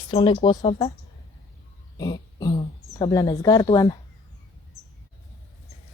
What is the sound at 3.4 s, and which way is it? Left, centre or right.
Speech, centre.